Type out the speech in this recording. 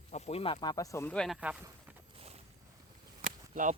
เอาปุ๋ยหมักมาผสมด้วยนะครับ เรา